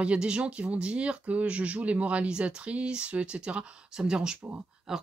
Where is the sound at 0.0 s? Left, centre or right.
Right.